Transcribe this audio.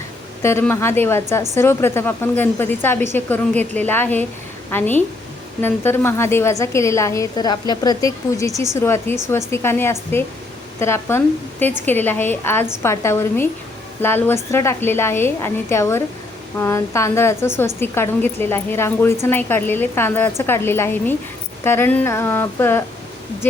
तर महादेवाचा सर्वप्रथम आपण गणपतीचा अभिषेक करून घेतलेला आहे आणि नंतर महादेवाचा केलेला आहे. तर आपल्या प्रत्येक पूजेची सुरुवात ही स्वस्तिकाने असते, तर आपण तेच केलेलं आहे. आज पाटावर मी लाल वस्त्र टाकलेलं आहे आणि त्यावर तांदळाचं स्वस्तिक काढून घेतलेलं आहे. रांगोळीचं नाही काढलेले, तांदळाचं काढलेलं आहे मी, कारण जे.